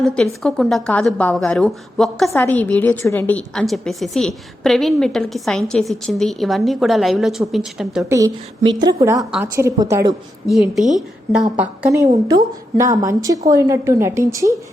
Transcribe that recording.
తెలుసుకోకుండా కాదు బావగారు, ఒక్కసారి ఈ వీడియో చూడండి అని చెప్పేసి ప్రవీణ్ మిట్టల్కి సైన్ చేసి ఇచ్చింది. ఇవన్నీ కూడా లైవ్లో చూపించడంతో మిత్ర కూడా ఆశ్చర్యపోతాడు. ఏంటి, నా పక్కనే ఉంటూ నా మంచి కోరినట్టు నటించి